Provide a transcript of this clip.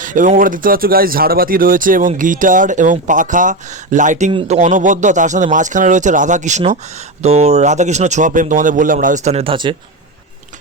এবং ওরা দেখতে পাচ্ছ গাইস ঝাড়বাতি রয়েছে এবং গিটার এবং পাখা, লাইটিং তো অনবদ্য। তার সাথে মাঝখানে রয়েছে রাধাকৃষ্ণ। তো রাধাকৃষ্ণ ছোঁয়া প্রেম তোমাদের বললাম রাজস্থানের ধাঁচে।